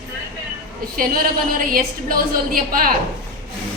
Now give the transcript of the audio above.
ಶನಿವಾರ ಭಾನುವಾರ ಎಷ್ಟು ಬ್ಲೌಸ್ ಹೊಲ್ದಿಯಪ್ಪ?